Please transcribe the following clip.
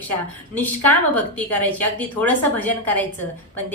निष्काम भक्ती करायची, अगदी थोडंसं भजन करायचं, पण.